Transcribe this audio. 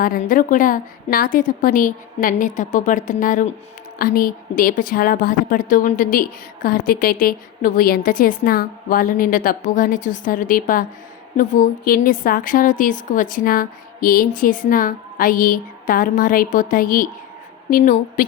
వారందరూ కూడా నాదే తప్పని నన్నే తప్పుపడుతున్నారు అని దీప చాలా బాధపడుతూ ఉంటుంది. కార్తిక్ అయితే నువ్వు ఎంత చేసినా వాళ్ళు నిన్ను తప్పుగానే చూస్తారు దీప. నువ్వు ఎన్ని సాక్ష్యాలు తీసుకువచ్చినా ఏం చేసినా అవి తారుమారైపోతాయి. నిన్ను.